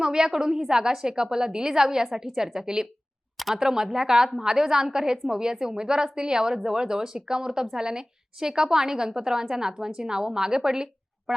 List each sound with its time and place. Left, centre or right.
0.0 s a woman's voice: centre